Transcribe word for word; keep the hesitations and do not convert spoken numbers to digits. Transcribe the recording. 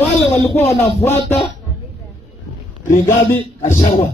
Wale walikuwa wanafuata Rigathi Gachagua.